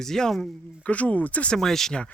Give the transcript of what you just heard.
Я вам кажу, це все маячня.